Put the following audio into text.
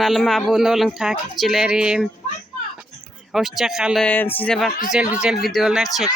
Kanalıma abone olun takipçilerim. Hoşça kalın. Size bak güzel güzel videolar çek.